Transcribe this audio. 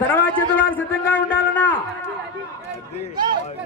తర్వాత జత వారు సిద్ధంగా ఉండాలన్నా.